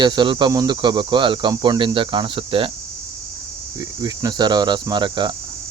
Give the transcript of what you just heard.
ಸ್ವಲ್ಪ ಮುಂದಕ್ಕೆ ಹೋಗ್ಬೇಕು, ಅಲ್ಲಿ ಕಾಂಪೌಂಡಿಂದ ಕಾಣಿಸುತ್ತೆ ವಿಷ್ಣು ಸರ್ ಅವರ ಸ್ಮಾರಕ.